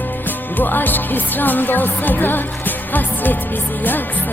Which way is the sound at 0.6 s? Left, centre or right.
Left.